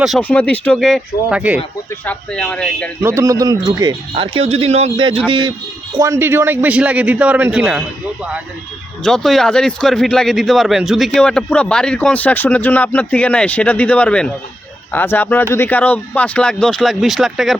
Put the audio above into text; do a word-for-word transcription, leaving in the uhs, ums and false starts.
সবসময় তো স্টকে থাকে। প্রত্যেক সপ্তাহে আমার এক গাড়ি নতুন নতুন ঢুকে। আর কেউ যদি নক দেয়, যদি কোয়ান্টিটি অনেক বেশি লাগে, দিতে পারবেন কি না? যত হাজার। যতই হাজার স্কোয়ার ফিট লাগে দিতে পারবেন। যদি কেউ একটা পুরো বাড়ির কনস্ট্রাকশনের জন্য আপনার থেকে নেয়, সেটা দিতে পারবেন? আচ্ছা, আপনারা যদি কারো পাঁচ লাখ, দশ লাখ, বিশ লাখ টাকার।